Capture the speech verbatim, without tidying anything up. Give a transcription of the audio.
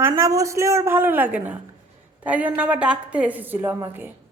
না বসলে ওর ভালো লাগে না, তাই জন্য আবার ডাকতে এসেছিল আমাকে।